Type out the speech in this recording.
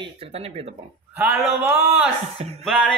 Ceritanya piye to, Pong? Halo, Bos, balik.